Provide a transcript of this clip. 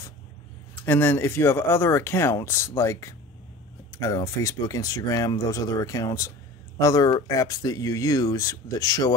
And then if you have other accounts, like, I don't know, Facebook, Instagram, those other accounts, other apps that you use that show